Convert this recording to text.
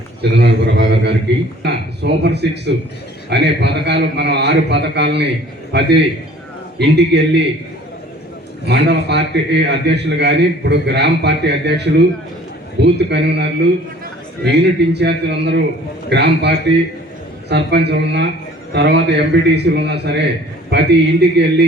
చంద్రబాబు ప్రభాకర్ గారికి. సూపర్ 6 అనే పథకాలు మనం 6 పథకాలని ప్రతి ఇంటికి వెళ్ళి మండల పార్టీ అధ్యక్షులు కానీ, ఇప్పుడు గ్రామ పార్టీ అధ్యక్షులు, బూత్ కన్వీనర్లు, యూనిట్ ఇన్ఛార్జీలు అందరూ గ్రామ పార్టీ సర్పంచ్లు ఉన్నా, తర్వాత ఎంపీటీసీలు ఉన్నా సరే ప్రతి ఇంటికి వెళ్ళి.